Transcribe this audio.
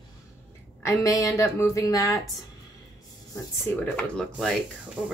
I may end up moving that. Let's see what it would look like over